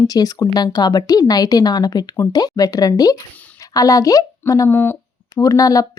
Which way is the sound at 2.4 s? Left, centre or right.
Left.